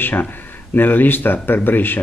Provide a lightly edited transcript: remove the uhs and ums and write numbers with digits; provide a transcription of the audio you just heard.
Nella lista per Brescia.